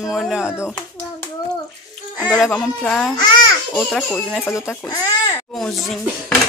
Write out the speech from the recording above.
Molhado, ó. Agora vamos pra outra coisa, né? Fazer outra coisa. Bom, gente.